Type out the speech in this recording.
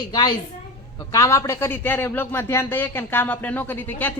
Guys, તો કામ આપણે કરી ત્યારે બ્લોગમાં ધ્યાન દઈએ કે કામ આપણે ન કરી તો ક્યાંથી?